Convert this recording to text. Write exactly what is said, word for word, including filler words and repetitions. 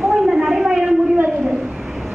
இந்த நடைபயணம் முடிவடையுது.